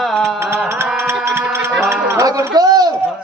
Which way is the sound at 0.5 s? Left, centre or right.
Right.